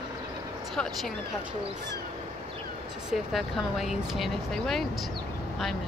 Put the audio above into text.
Touching the petals to see if they'll come away easily, and if they won't, I'm